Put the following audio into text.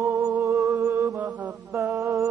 محبت.